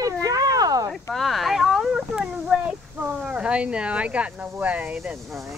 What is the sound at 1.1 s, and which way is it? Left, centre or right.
Speech, centre.